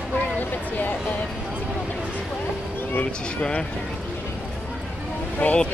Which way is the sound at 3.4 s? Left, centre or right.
Left.